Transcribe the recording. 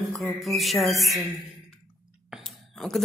Получается, когда